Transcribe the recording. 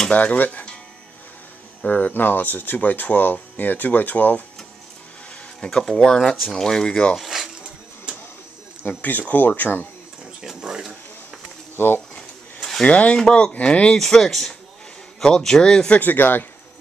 The back of it. Or no, it's a 2x12. Yeah, 2x12. And a couple wire nuts, and away we go. And a piece of cooler trim. It's getting brighter. So, if you got anything broke and it needs fixed, call Jerry the Fix-It Guy.